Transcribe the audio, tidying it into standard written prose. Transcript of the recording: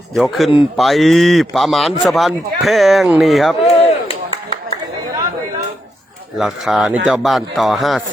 ยกขึ้นไปประมาณสะพานแพงนี่ครับ ราคานี่เจ้าบ้านต่อ